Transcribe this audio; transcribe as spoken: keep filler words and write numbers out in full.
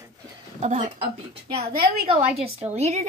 About like a beach. Now there we go. I just deleted